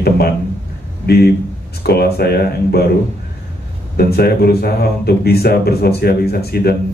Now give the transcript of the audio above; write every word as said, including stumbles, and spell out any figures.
Teman di sekolah saya yang baru, dan saya berusaha untuk bisa bersosialisasi dan.